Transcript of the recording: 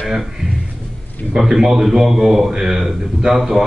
In qualche modo il luogo deputato.